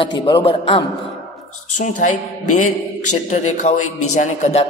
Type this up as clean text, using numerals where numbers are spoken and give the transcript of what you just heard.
નથી, બરોબર? આમ શું થાય? બે ક્ષેત્ર રેખાઓ એકબીજાને કદાપી.